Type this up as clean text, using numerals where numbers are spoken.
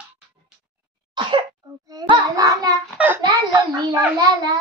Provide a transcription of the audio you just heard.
La la la la la la la.